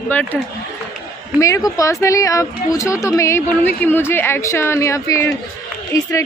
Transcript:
But मेरे को personally आप पूछो तो मैं यही बोलूँगी कि मुझे एक्शन या फिर इस तरह।